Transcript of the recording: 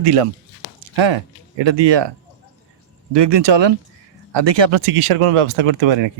দিলাম, হ্যাঁ, এটা দিয়ে দু একদিন চলেন, আর দেখি আপনার চিকিৎসার কোনো ব্যবস্থা করতে পারি নাকি।